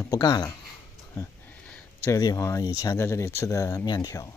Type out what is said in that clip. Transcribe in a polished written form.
不干了。这个地方以前在这里吃的面条。